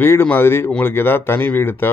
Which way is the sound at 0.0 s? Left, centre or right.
Left.